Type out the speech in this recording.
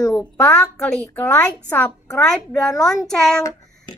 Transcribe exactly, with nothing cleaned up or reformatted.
Lupa klik like, subscribe, dan lonceng.